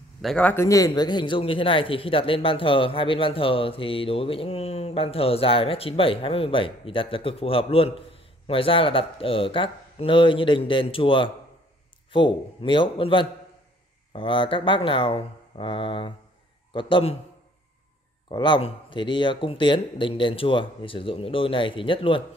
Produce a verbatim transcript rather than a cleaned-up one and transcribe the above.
Đấy, các bác cứ nhìn với cái hình dung như thế này thì khi đặt lên ban thờ, hai bên ban thờ thì đối với những ban thờ dài mét chín bảy, hai mét mười bảy thì đặt là cực phù hợp luôn. Ngoài ra là đặt ở các nơi như đình, đền, chùa, phủ, miếu vân vân. Và các bác nào à, có tâm, có lòng thì đi cung tiến đình, đền, chùa thì sử dụng những đôi này thì nhất luôn.